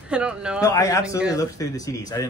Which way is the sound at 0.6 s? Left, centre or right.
Centre.